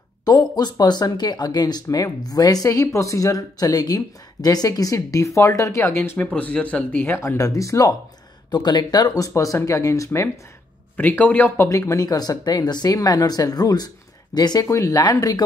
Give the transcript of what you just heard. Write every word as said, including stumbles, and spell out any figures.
तो उस पर्सन के अगेंस्ट में वैसे ही प्रोसीजर चलेगी जैसे किसी डिफॉल्टर के अगेंस्ट में प्रोसीजर चलती है under this law. तो कलेक्टर उस पर्सन के अगेंस्ट में recovery of public money कर सकते हैं in the same manners and rules जैसे कोई लैंड रिकवरी।